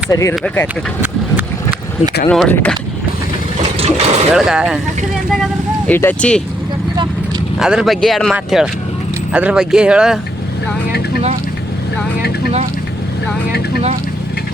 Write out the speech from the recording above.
ಸರಿ ಇರ್ಬೇಕಾಯ್ತು. ಈಗ ನೋಡ್ರಿ ಹೇಳಗ ಇಟಚ್ಚಿ, ಅದ್ರ ಬಗ್ಗೆ ಎರಡು ಮಾತು ಹೇಳ, ಅದ್ರ ಬಗ್ಗೆ ಹೇಳ.